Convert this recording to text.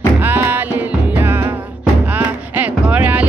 Hallelujah. Ẹ kọrin.